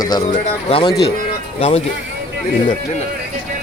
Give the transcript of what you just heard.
ధరలు. రామంజీ, రామంజీ. నిన్న.